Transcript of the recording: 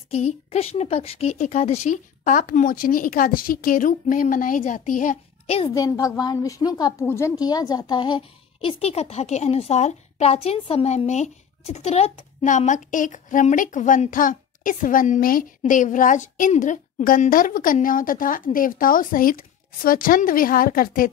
की कृष्ण पक्ष की एकादशी पाप मोचनी एकादशी के रूप में मनाई जाती है। इस दिन भगवान विष्णु का पूजन किया जाता है। इसकी कथा के अनुसार प्राचीन समय में चित्ररथ नामक एक रमणीक वन था। इस वन में देवराज इंद्र गंधर्व कन्याओं तथा देवताओं सहित स्वच्छंद विहार करते थे।